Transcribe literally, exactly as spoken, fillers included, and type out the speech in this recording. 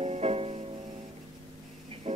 (no speech)